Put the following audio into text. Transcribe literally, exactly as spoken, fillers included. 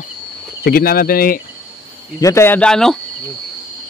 Sa gitna natin eh. Diyan tayo daan, no?